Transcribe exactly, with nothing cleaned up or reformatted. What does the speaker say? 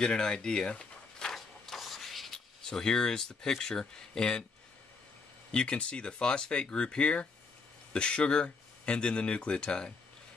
Get an idea. So here is the picture, and you can see the phosphate group here, the sugar, and then the nucleotide.